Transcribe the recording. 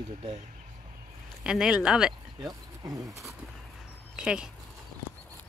Today. And they love it. Yep. Okay.